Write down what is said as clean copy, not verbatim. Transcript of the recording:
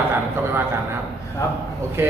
กันก็ไม่ว่ากันนะครับ ครับ โอเค